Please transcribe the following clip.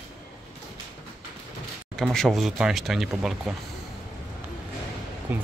Cam așa au văzut Einstein pe balcon. Cum